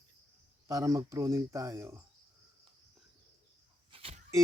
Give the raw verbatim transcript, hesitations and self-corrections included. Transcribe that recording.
Para mag-pruning tayo.